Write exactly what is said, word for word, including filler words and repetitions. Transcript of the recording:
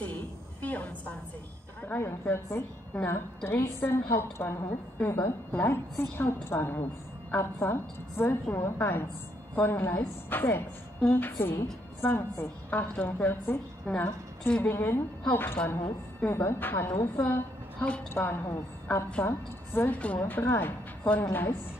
C vierundzwanzig dreiundvierzig nach Dresden Hauptbahnhof über Leipzig Hauptbahnhof. Abfahrt zwölf Uhr eins von Gleis sechs. I C zwanzig achtundvierzig nach Tübingen Hauptbahnhof über Hannover Hauptbahnhof. Abfahrt zwölf Uhr drei von Gleis